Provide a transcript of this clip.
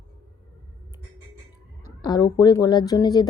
আর ওপরে গলার জন্য যে